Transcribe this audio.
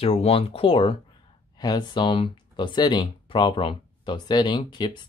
01 core has the setting problem. The setting keeps